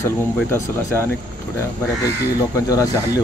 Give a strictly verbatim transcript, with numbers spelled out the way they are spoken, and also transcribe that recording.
असेल, मुंबईत असेल, अशा अनेक थोड्या बऱ्यापैकी लोकांच्यावर असे हल्ले.